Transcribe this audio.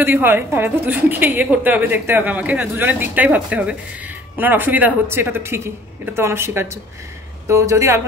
যদি হয় তাহলে তো দুজনকে ইয়ে করতে হবে, দেখতে হবে আমাকে, দুজনের দিকটাই ভাবতে হবে। ওনার অসুবিধা হচ্ছে এটা তো ঠিকই, এটা তো অনস্বীকার্য। তো যদি।